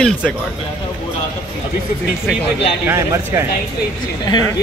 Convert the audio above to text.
दिल से गॉड। अभी 53 पे ग्लैडिएटर। कहाँ है मर्च, कहाँ है? 9 पे।